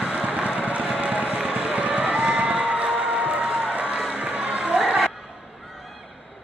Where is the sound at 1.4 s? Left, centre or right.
Right.